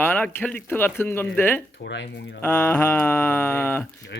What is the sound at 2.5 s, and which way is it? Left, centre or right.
Music, left.